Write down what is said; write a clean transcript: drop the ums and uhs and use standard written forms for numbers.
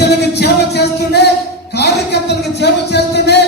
సేవ చేస్తూనే, కార్యకర్తలకు సేవ చేస్తూనే.